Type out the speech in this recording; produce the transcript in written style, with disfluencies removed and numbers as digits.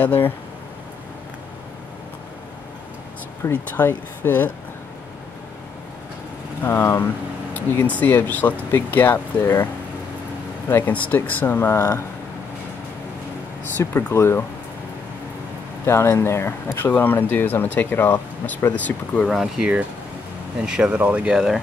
Together. It's a pretty tight fit. You can see I've just left a big gap there, but I can stick some super glue down in there. Actually, what I'm going to do is I'm going to take it off. I'm going to spread the super glue around here and shove it all together.